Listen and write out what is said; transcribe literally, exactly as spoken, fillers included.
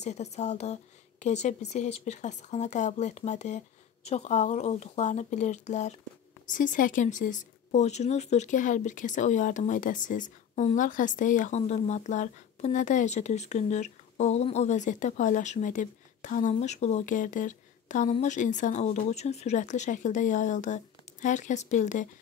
Vəziyyətə saldı. Gecə bizi heç bir xəstəxana qəbul etmədi. Çox ağır olduqlarını bilirdilər. Siz həkimsiz. Borcunuzdur ki, hər bir kəsə o yardımı edəsiniz. Onlar xəstəyə yaxın durmadılar. Bu nə dərəcə düzgündür? Oğlum o vəziyyətdə paylaşım edib. Tanınmış blogerdir. Tanınmış insan olduğu üçün sürətli şəkildə yayıldı. Hər kəs bildi.